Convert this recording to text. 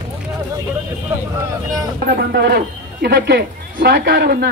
ಬಂದವರು ಇದಕ್ಕೆ ಸಹಕಾರವನ್ನ.